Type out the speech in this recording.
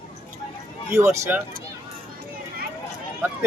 ಈ ವರ್ಷ ಮತ್ತೆ.